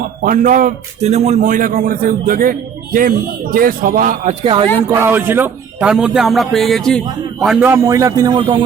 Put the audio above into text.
পান্ডুয়া তৃণমূল মহিলা কংগ্রেসের উদ্যোগে যে যে সভা আজকে আয়োজন করা হয়েছিল, তার মধ্যে আমরা পেয়ে গেছি পান্ডুয়া মহিলা তৃণমূল কংগ্রেস।